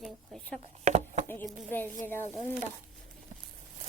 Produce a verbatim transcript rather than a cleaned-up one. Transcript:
Nereye koysak? Önce biberleri alalım da.